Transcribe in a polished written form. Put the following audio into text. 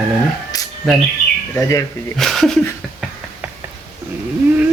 ದಾನೆ? ರಜೆ ಇರ್ತಿದೆ.